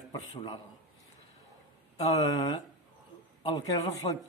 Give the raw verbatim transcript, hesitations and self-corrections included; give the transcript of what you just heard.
Personal. Eh, el que he reflectit.